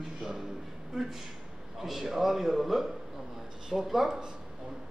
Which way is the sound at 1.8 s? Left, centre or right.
Centre.